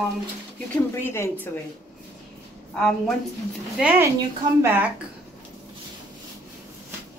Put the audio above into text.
You can breathe into it. Then you come back.